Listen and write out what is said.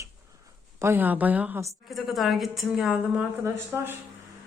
Baya baya hasta. Markete kadar gittim geldim arkadaşlar.